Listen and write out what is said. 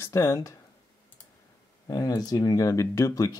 Extend, and it's even going to be duplicated.